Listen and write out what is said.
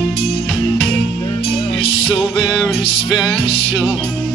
You're so very special.